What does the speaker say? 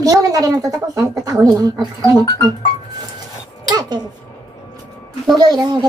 비 오는 날에는 또 떡볶이 또 딱 올리네. 얼큰하네. 목요일은.